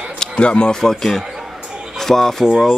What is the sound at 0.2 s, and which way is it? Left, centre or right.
Speech, left.